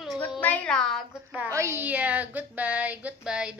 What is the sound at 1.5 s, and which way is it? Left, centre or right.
Speech, right.